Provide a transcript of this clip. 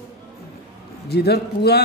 जिधर पूरा।